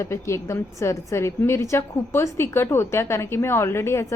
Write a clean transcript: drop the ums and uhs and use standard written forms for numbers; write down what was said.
पैकी एकदम चरचरीत. मिरच्या खूपच तिखट होत्या, कारण की मी ऑलरेडी याचा.